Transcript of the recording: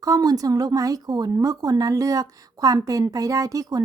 ข้อมูลเชิงลึกมาให้คุณ เมื่อคุณนั้นเลือกความเป็นไปได้ที่คุณ